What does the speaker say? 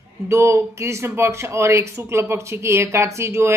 दो कृष्ण पक्ष और एक शुक्ल पक्ष की एकादशी जो है।